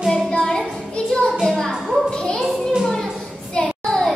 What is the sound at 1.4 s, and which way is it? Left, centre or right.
Music, centre.